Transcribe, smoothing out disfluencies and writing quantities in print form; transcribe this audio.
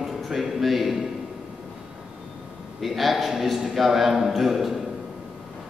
To treat me. The action is to go out and do it.